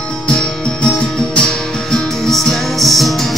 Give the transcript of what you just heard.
This last song.